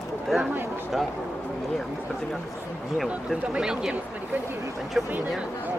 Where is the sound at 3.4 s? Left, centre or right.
Centre.